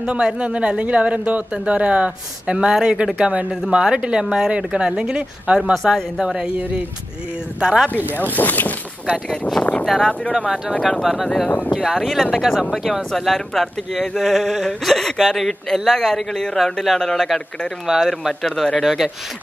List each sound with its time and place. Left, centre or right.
0.0 s speech: right
7.6 s speech: centre
8.2 s speech: left
9.8 s speech: centre
10.3 s speech: centre
17.8 s speech: centre
18.4 s speech: centre